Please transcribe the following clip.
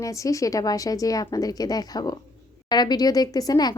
এনেছি সেটা বাসায় যেয়ে আপনাদেরকে দেখাবো। যারা ভিডিও দেখতেছেন এখন।